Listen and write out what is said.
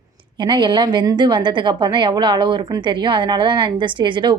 ஏன்னா எல்லாம் வெந்து வந்ததுக்கு அப்புறம் தான் எவ்வளோ அளவு இருக்குன்னு தெரியும். அதனால தான் நான் இந்த ஸ்டேஜில்.